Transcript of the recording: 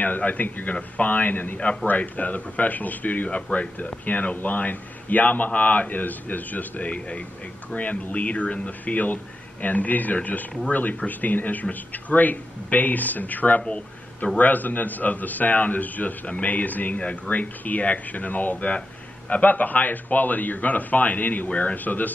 I think you're going to find in the upright, the professional studio upright piano line. Yamaha is just a grand leader in the field, and these are just really pristine instruments. Great bass and treble. The resonance of the sound is just amazing. Great key action and all of that. About the highest quality you're going to find anywhere, and so this